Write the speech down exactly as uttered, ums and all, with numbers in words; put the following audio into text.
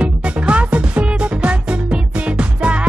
แต่ขอสักทีถ้าเธอจะมีจิตใจ